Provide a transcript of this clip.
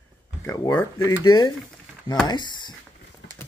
Got work that he did. Nice.